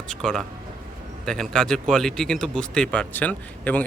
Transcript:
করা। দেখেন কাজের কোয়ালিটি কিন্তু বুঝতেই পারছেন। এবং